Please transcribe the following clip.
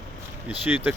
І ще й так.